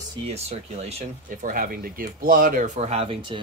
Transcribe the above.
C is circulation. If we're having to give blood or if we're having to